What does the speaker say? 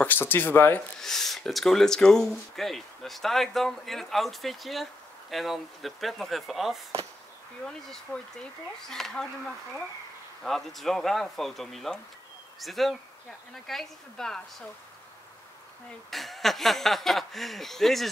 Pak statief erbij. Let's go, let's go. Oké, daar sta ik dan in het outfitje. En dan de pet nog even af. Pionnetjes voor je tepels. Hou er maar voor. Ja, dit is wel een rare foto, Milan. Is dit hem? Ja, en dan kijkt hij verbaasd zo. Nee. Deze is